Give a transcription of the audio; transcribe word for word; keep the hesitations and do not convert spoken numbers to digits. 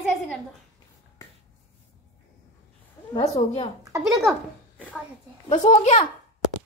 ऐसे ऐसे कर दो। बस हो गया। अभी देखो। बस हो गया।